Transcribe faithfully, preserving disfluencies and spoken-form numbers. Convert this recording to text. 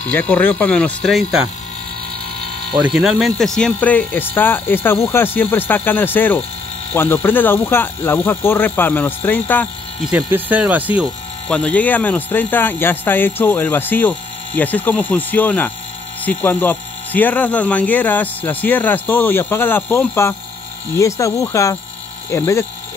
Ya corrió para menos treinta. Originalmente siempre está, esta aguja siempre está acá en el cero. Cuando prende la aguja, la aguja corre para menos treinta y se empieza a hacer el vacío. Cuando llegue a menos treinta ya está hecho el vacío. Y así es como funciona. Si cuando cierras las mangueras, las cierras todo y apagas la pompa, y esta aguja, en vez de